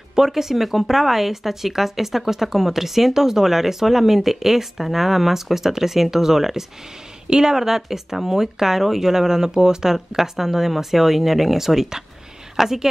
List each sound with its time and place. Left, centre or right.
0.1 s a woman's voice: centre